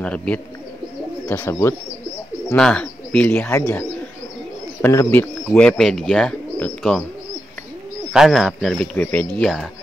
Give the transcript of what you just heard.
Penerbit tersebut. Nah, pilih aja penerbit guepedia.com, karena penerbit Guepedia